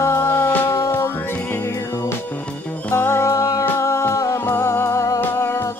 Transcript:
Amat.